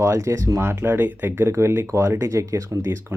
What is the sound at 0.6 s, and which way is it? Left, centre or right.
Speech, right.